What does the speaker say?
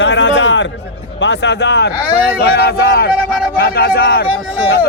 4000, 5000, 6000, 7000।